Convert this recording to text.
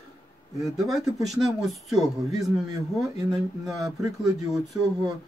Давайте почнемо ось з цього. Візьмемо його і на прикладі оцього.